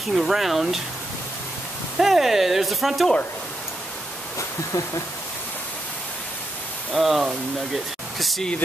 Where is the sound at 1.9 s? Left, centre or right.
Centre.